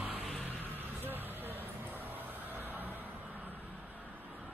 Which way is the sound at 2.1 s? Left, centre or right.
Right.